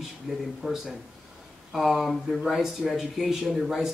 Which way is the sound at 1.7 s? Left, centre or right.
Centre.